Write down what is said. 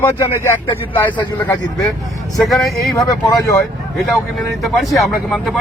জানে যে একটা জিতলে আয়েশা জুলেখা জিতবে, সেখানে এইভাবে পরাজয়, এটাও কি মেনে নিতে পারছি? আমরা কি মানতে পারছি?